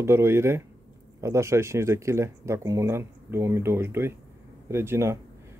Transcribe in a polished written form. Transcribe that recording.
Dăruire, a dat 65 de kg de acum un an, 2022. Regina.